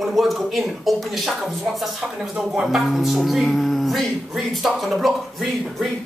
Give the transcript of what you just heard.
When the words go in, open your chakras. Once that's happened, there is no going backwards. So read, read, read, stuck on the block. Read, read.